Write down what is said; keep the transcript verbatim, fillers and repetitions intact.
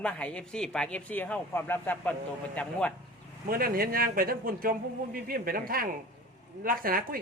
มาให้ FC ฝาก FC เฮาความรับทรัพย์ก้อนโตประจำงวด เมื่อนั้นเห็นยางไปทั้งพุ่นจมพุ่มพุ่มพิมพ์พิมพ์ไปน้ำทาง ลักษณะคุย